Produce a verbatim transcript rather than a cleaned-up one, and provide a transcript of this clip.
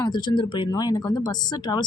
நாங்கள் திருச்செந்தூர் போயிருந்தோம். எனக்கு வந்து பஸ்ஸு ட்ராவல்ஸ்.